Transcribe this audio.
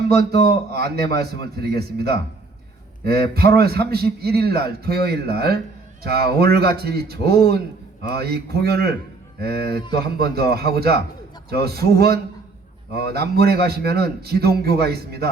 한 번 또 안내 말씀을 드리겠습니다. 예, 8월 31일 날 토요일 날, 자, 오늘같이 좋은 이 공연을 또 한 번 더 하고자 저 수원 남문에 가시면은 지동교가 있습니다.